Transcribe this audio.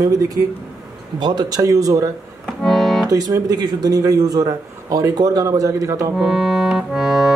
भी देखिए बहुत अच्छा यूज़ हो रहा है। तो इसमें भी देखिए शुद्धनी का यूज़ हो रहा है। और एक और गाना बजा के दिखाता हूँ आपको।